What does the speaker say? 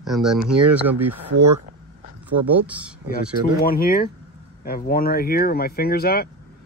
And then here is going to be four bolts. You have 2, 1 here. I have one right here where my finger's at.